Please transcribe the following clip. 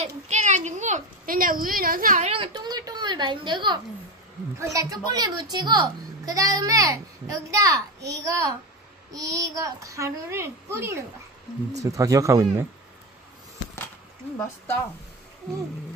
으깨가지고 여기다 우유 넣어서 이렇게 동글동글 만들고 거기다 초콜릿 묻히고 그 다음에 여기다 이거 가루를 뿌리는 거야. 진짜 다 기억하고 있네. 맛있다.